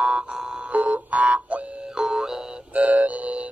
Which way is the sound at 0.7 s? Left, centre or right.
Right.